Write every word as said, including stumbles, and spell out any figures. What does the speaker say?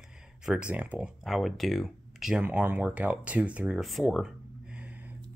For example, I would do gym arm workout two, three, or four.